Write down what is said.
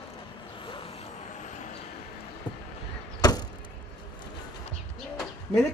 Melek.